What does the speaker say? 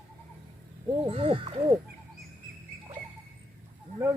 โอ้ โอ้ โอ้ เร็ว